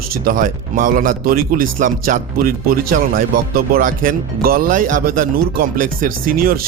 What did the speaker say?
অনুষ্ঠিত হয়। মাওলানা তরিকুল ইসলাম চাঁদপুরীর পরিচালনায় বক্তব্য রাখেন গল্লাই আবেদা নূর কমপ্লেক্সের সিনিয়র